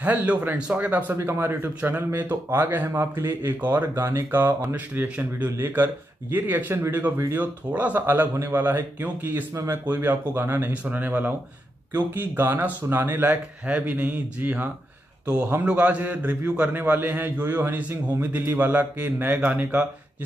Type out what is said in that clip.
Hello friends, स्वागत है आप सभी का हमारे यूट्यूब चैनल में। तो आ गए हम आपके लिए एक और गाने का honest reaction video लेकर। ये रिएक्शन वीडियो का वीडियो थोड़ा सा अलग होने वाला है क्योंकि इसमें मैं कोई भी आपको गाना नहीं सुनाने वाला हूं, क्योंकि गाना सुनाने लायक है भी नहीं। जी हाँ, तो हम लोग आज रिव्यू करने वाले हैं यो यो हनी सिंह होमी दिल्ली वाला के नए गाने का,